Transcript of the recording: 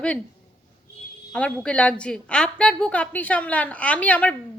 আমার বুকে লাগছে। আপনার বুক আপনি সামলান, আমি আমার।